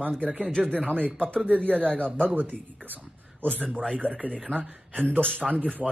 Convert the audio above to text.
बांध के रखें। जिस दिन हमें एक पत्र दे दिया जाएगा, भगवती की कसम, उस दिन बुराई करके देखना, हिंदुस्तान की फौज।